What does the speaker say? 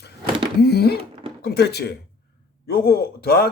그럼 됐지. 요거 더하기.